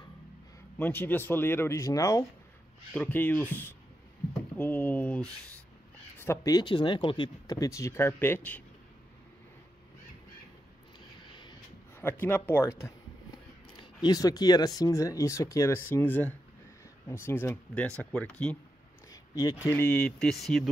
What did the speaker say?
Mantive a soleira original, troquei os tapetes, né? Coloquei tapetes de carpete. Aqui na porta, isso aqui era cinza, isso aqui era cinza, um cinza dessa cor aqui, e aquele tecido.